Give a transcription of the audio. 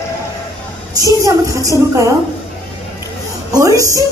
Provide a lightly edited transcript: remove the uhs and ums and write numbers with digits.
추임새 한번 다 같이 해볼까요? 얼씨.